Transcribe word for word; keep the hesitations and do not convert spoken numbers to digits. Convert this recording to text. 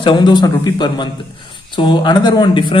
Seven thousand rupee per month. So another one difference.